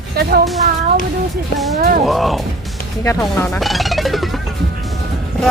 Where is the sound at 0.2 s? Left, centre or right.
Right.